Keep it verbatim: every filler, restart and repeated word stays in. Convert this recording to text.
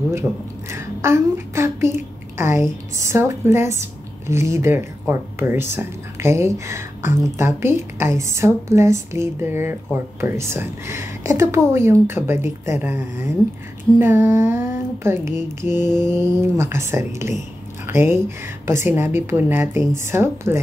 Ang topic ay selfless leader or person. Okay? Ang topic ay selfless leader or person. Ito po yung kabaliktaran ng pagiging makasarili. Okay? Pag sinabi po nating selfless,